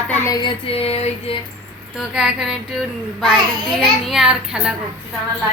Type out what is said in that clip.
লেগেছে ওই যে, তোকে এখন একটু বাইরের দিকে নিয়ে আর খেলা করছি।